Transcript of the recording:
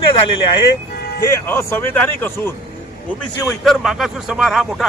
झालेले आहे. हे असंवैधानिक असून ओबीसी व इतर मागासवर्गीय समाज हा मोठा.